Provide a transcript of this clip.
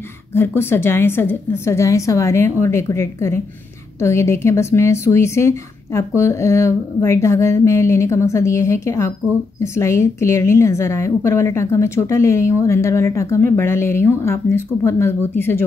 घर को सजाएं, संवारें और डेकोरेट करें। तो ये देखें, बस मैं सुई से आपको वाइट धागा में लेने का मकसद ये है कि आपको सिलाई क्लियरली नज़र आए। ऊपर वाला टाँका मैं छोटा ले रही हूँ और अंदर वाला टाँका मैं बड़ा ले रही हूँ। आपने इसको बहुत मजबूती से जोड़।